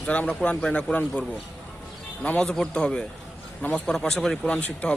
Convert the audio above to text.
যারা আমরা কোরআন পাই না, কোরআন পড়বো, নামাজও পড়তে হবে, নামাজ পড়ার পাশাপাশি কোরআন শিখতে হবে।